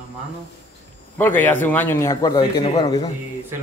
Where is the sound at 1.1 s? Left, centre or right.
Centre.